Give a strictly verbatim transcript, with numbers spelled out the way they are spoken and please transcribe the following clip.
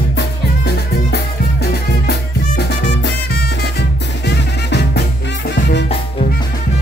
(no speech)